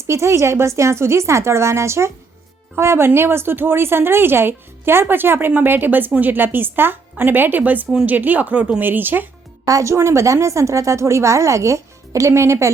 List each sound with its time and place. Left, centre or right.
0.0 s a woman's voice: right
9.6 s a woman's voice: right